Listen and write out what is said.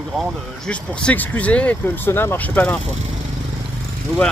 Grande, juste pour s'excuser que le sauna marchait pas la dernière fois. Donc voilà.